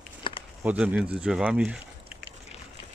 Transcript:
Chodzę między drzewami.